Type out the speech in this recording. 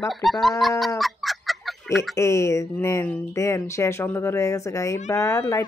বাপরে বাপ। এ এ নেন দেন, শেষ, অন্ধকার হয়ে গেছে গা। এবার লাইট।